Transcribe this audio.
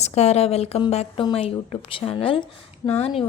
ನಮಸ್ಕಾರ, welcome back to my YouTube channel. ನಾನು.